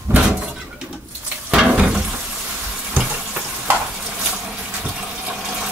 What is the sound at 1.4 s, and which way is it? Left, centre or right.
Water tap, centre.